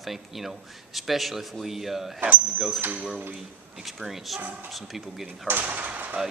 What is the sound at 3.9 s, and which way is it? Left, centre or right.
Speech, centre.